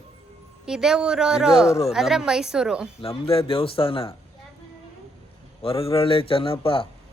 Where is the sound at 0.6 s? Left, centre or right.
Centre.